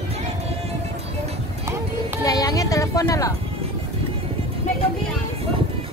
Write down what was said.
Ya, yang telepon lo.